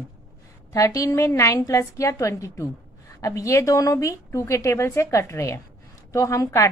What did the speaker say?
13 में 9 प्लस किया 22। अब ये दोनों भी 2 के टेबल से कट रहे हैं तो हम काट।